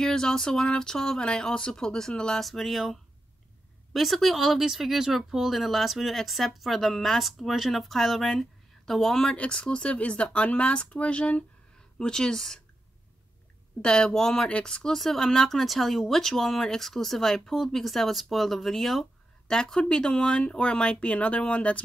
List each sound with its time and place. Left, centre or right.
0.0 s speech: centre
2.4 s speech: centre
9.2 s speech: centre
13.7 s speech: centre
19.4 s speech: centre